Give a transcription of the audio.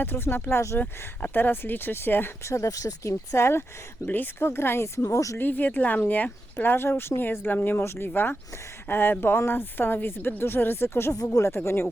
Na plaży, a teraz liczy się przede wszystkim cel, blisko granic, możliwie dla mnie. Plaża już nie jest dla mnie możliwa, bo ona stanowi zbyt duże ryzyko, że w ogóle tego nie